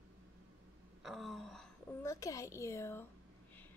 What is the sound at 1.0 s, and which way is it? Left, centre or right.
Sigh, centre.